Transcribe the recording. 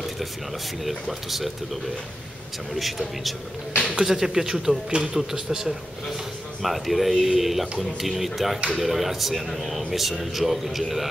Partita fino alla fine del quarto set, dove siamo riusciti a vincere. Cosa ti è piaciuto più di tutto stasera? Ma direi la continuità che le ragazze hanno messo nel gioco in generale.